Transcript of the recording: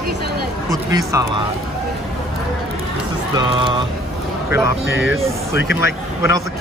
Putri salad. This is the kuih lapis. So you can like, when I was a